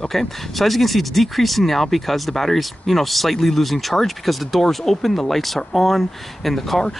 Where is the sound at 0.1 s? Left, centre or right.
Centre.